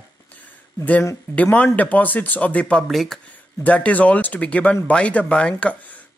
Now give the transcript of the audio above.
Then demand deposits of the public, that is also to be given by the bank.